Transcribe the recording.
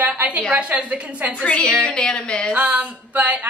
I think Russia is the consensus Pretty here. Unanimous. But